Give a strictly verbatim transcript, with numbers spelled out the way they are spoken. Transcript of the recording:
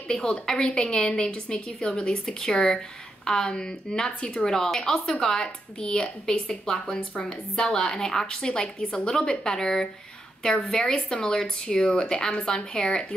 They hold everything in. They just make you feel really secure, um, not see-through at all. I also got the basic black ones from Zella, and I actually like these a little bit better. They're very similar to the Amazon pair.